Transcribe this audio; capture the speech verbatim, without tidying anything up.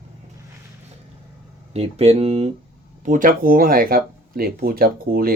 นี่เป็น ผู้จับคู่มาให้ครับเลขผู้จับคู่เลข